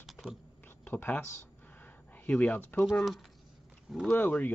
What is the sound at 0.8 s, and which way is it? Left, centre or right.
Speech, left.